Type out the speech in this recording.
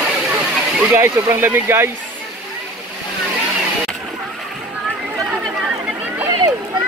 Hey guys, sobrang lamig guys.